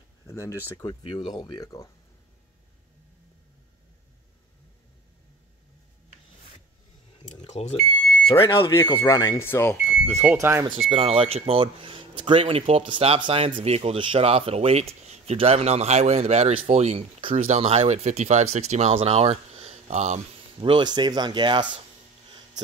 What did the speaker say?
And then just a quick view of the whole vehicle. And then close it. So right now the vehicle's running, so this whole time it's just been on electric mode. It's great when you pull up the stop signs, the vehicle just shut off, it'll wait. If you're driving down the highway and the battery's full, you can cruise down the highway at 55, 60 miles an hour. Really saves on gas. It's